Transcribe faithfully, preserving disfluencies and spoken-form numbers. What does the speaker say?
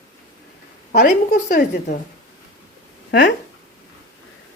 ভালোই মুখস্থ হয়েছে তো। হ্যাঁ।